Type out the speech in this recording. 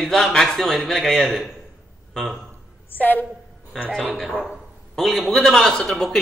இதுதான் மேக்ஸிமம், இதுக்கு மேல கிடையாது. சரி. சொல்லுங்க. உங்களுக்கு முகுந்தமாலா ஸ்தோத்திரம் புக்.